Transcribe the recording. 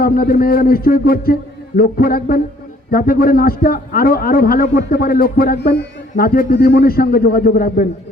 আপনাদের মেয়েরা নিশ্চয়ই করছে, লক্ষ্য রাখবেন যাতে করে নাচটা আরও আরও ভালো করতে পারে, লক্ষ্য রাখবেন, নাচের দিদিমণির সঙ্গে যোগাযোগ রাখবেন।